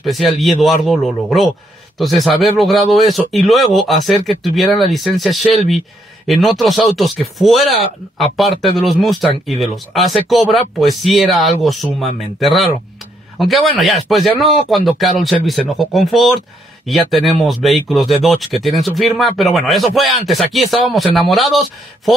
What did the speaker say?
Especial y Eduardo lo logró. Entonces, haber logrado eso y luego hacer que tuvieran la licencia Shelby en otros autos que fuera aparte de los Mustang y de los AC Cobra, pues sí era algo sumamente raro. Aunque bueno, ya después ya no, cuando Carroll Shelby se enojó con Ford y ya tenemos vehículos de Dodge que tienen su firma, pero bueno, eso fue antes. Aquí estábamos enamorados.